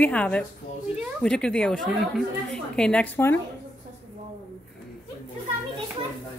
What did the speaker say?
We have it. We do? We took it to the ocean. Okay, next one. You got me this one?